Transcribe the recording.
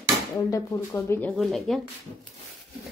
ᱚᱸᱰᱮ ᱯᱷᱩᱞ ᱠᱚᱯᱤᱧ ᱟᱹᱜᱩ ᱞᱮᱫ ᱜᱮᱭᱟ᱾